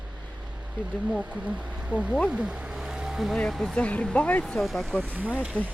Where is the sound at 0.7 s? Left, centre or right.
Right; by 3.3 s centre.